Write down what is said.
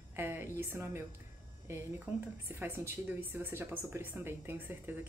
E isso não é meu. Me conta se faz sentido e se você já passou por isso também. Tenho certeza que